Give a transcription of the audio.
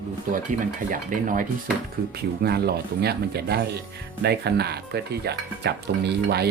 ดูตัวที่มันขยับได้น้อยที่สุด คือผิวงานหล่อตรงเนี้ยมันจะได้ขนาดเพื่อที่จะจับตรงนี้ไว้